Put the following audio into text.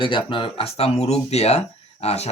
আপনার আস্তা মুরুগ দিয়া আর।